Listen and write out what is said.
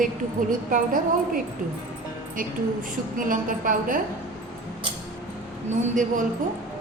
একটু হলুদ পাউডার, অল্প একটু, একটু শুকনো লঙ্কার পাউডার, নুন দেবো অল্প।